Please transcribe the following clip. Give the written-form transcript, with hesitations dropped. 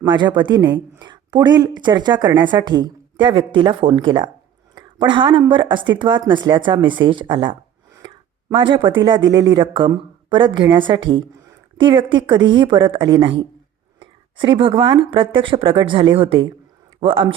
माझ्या पतीने पुढील चर्चा करण्यासाठी त्या व्यक्तीला फोन केला, पण हा नंबर अस्तित्वात नसल्याचा मेसेज आला. माझ्या पतीला दिलेली रक्कम परत घेण्यासाठी ती व्यक्ती कधीही परत आली नाही. श्री भगवान प्रत्यक्ष प्रकट झाले होते व आमच्या.